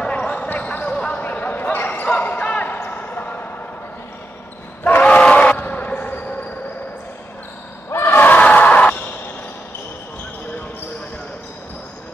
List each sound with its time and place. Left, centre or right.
0.0 s basketball bounce: centre
4.8 s battle cry: left
5.6 s basketball bounce: left
7.9 s basketball bounce: left